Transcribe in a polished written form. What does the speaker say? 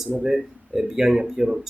Ve bir yan yapıya.